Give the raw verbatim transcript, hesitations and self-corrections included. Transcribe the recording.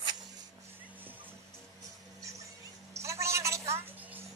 Anong kulay ng damit mo?